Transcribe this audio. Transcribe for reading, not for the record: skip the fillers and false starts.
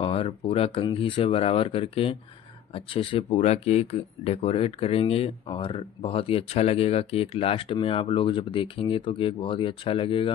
और पूरा कंघी से बराबर करके अच्छे से पूरा केक डेकोरेट करेंगे और बहुत ही अच्छा लगेगा केक। लास्ट में आप लोग जब देखेंगे तो केक बहुत ही अच्छा लगेगा।